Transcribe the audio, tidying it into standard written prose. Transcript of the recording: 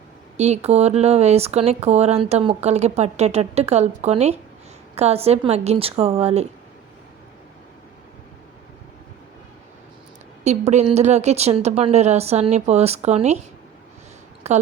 ఈ కూరలో వేసుకొని కూర అంతా ముక్కలకి పట్టేటట్టు కలుపుకొని కాసేపు మగ్గించుకోవాలి. ఇప్పుడు ఇందులోకి చింతపండు రసాన్ని పోసుకొని.